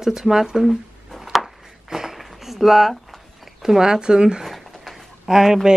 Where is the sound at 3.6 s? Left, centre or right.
Centre.